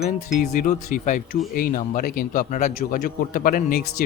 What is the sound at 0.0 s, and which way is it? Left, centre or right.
A man's voice, left.